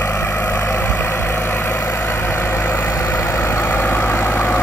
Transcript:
(no speech)